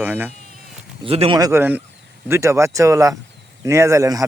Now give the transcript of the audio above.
হয় না। যদি মনে করেন দুইটা বাচ্চাওয়ালা নিয়ে যাইলেন।